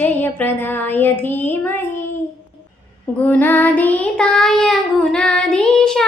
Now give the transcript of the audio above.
జయప్రదాయ ధీమహి. గుణాతీతాయ గుణాధీశాయ.